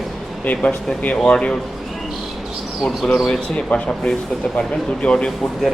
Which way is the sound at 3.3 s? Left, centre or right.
Left.